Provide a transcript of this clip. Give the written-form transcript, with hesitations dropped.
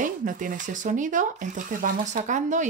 No tiene ese sonido, entonces vamos sacando y